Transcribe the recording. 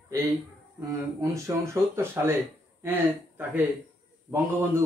এই 1969 সালে তাকে বঙ্গবন্ধু।